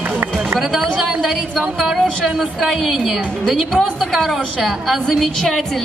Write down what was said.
Продолжаем дарить вам хорошее настроение. Да не просто хорошее, а замечательное.